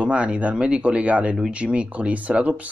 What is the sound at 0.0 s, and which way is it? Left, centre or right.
Speech, right.